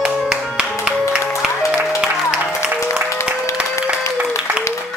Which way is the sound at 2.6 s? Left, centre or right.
Left.